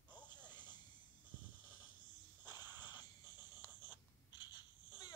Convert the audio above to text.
Okay.